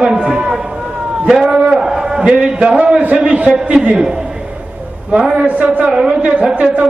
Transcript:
मंत्री, ज्याला गेली 10 वर्ष मी शक्ती दिली, महाराष्ट्राचा आरोग्य खात्याचा.